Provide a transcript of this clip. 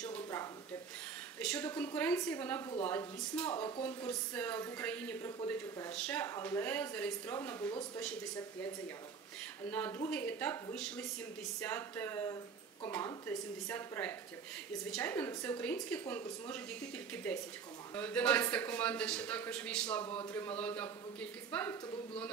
Чого прагнути. Щодо конкуренції, вона була дійсно. Конкурс в Україні проходить уперше, але зареєстровано було 165 заявок. На другий етап вийшли 70 команд, 70 проєктів. І, звичайно, на всеукраїнський конкурс може дійти тільки 10 команд. 11-та команда ще також війшла, бо отримала однакову кількість балів, тому було.